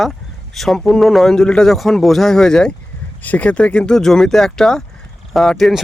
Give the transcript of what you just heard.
সম্পূর্ণ নয়নজলিটা যখন বোঝাই হয়ে যায়, সেক্ষেত্রে কিন্তু জমিতে একটা টেনশন।